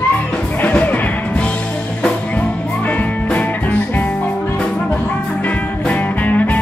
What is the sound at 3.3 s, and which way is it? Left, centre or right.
Music, left.